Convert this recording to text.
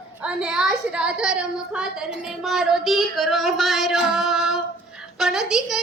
અને આશરા ધર્મ ખાતર મેં મારો દીકરો માર્યો, પણ દીકરી.